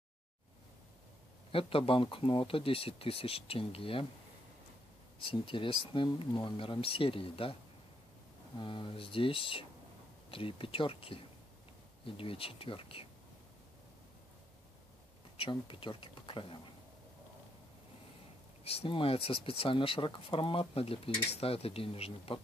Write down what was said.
Это банкнота 10 тысяч тенге с интересным номером серии, да? Здесь три пятерки и две четверки. Причем пятерки по краям. Снимается специально широкоформатно для пьедестала, это денежный поток.